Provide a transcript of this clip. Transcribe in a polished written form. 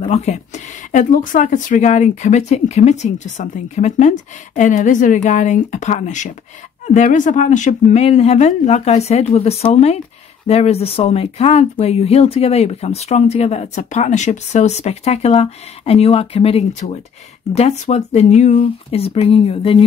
Okay, it looks like it's regarding committing to something, commitment, and it is regarding a partnership. There is a partnership made in heaven, like I said, with the soulmate. There is the soulmate card where you heal together, you become strong together. It's a partnership so spectacular, and you are committing to it. That's what the new is bringing you.